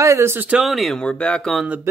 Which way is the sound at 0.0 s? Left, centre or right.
Right.